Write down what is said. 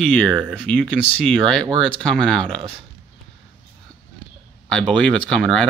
Here, if you can see right where it's coming out of. I believe it's coming right